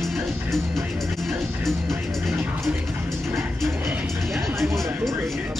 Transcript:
Y'all might need a bigger.